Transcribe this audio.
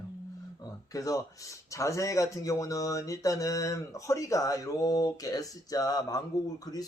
그래서 자세 같은 경우는 일단은 허리가 이렇게 S자 만곡을 그릴